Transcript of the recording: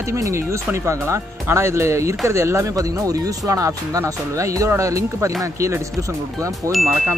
எல்லாத்தையுமே நீங்கள் யூஸ் பண்ணி பார்க்கலாம். ஆனால் இதில் இருக்கிறது எல்லாமே பார்த்தீங்கன்னா ஒரு யூஸ்ஃபுல்லான ஆப்ஷன் தான் நான் சொல்லுவேன். இதோட லிங்க் பார்த்தீங்கன்னா கீழே டிஸ்கிரிப்ஷன் கொடுக்குவேன், போய் மறக்காம.